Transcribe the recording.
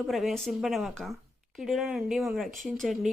ప్రవేశింపనివ్వక కీడుల నుండి మమ్ము రక్షించండి.